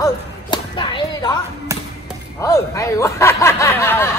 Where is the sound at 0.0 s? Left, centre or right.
Centre.